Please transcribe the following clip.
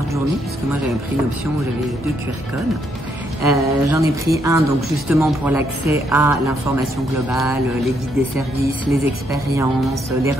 Journée, puisque moi j'avais pris une option où j'avais deux QR codes. J'en ai pris un donc justement pour l'accès à l'information globale, les guides des services, les expériences, les